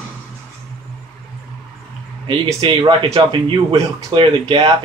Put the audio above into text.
And you can see rocket jumping, you will clear the gap.